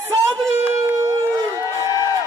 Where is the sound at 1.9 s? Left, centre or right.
Left.